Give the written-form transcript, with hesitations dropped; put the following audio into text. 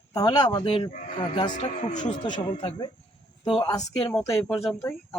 তাহলে আমাদের গাছটা খুব সুস্থ সবল থাকবে। তো আজকের মতো এই পর্যন্তই।